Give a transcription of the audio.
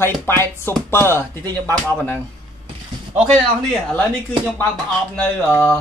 28 Super ទីខ្ញុំបើកប្រអប់អាហ្នឹង។ OK អ្នកនរគ្នាឥឡូវនេះគឺខ្ញុំបើកប្រអប់នៅ។